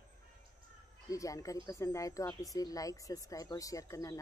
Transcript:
ये जानकारी पसंद आए तो आप इसे लाइक, सब्सक्राइब और शेयर करना ना।